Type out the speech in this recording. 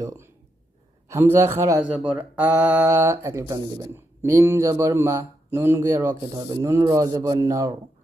হামজা খারা জবর আ, এক টান দিবেন। মিম জবর মা, নুন গিয়ে রকে ধরবেন, নুন র জবর নার।